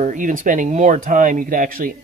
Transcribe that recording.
Or even spending more time, you could actually